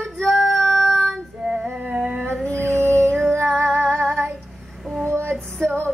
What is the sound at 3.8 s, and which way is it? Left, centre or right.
Female singing, right.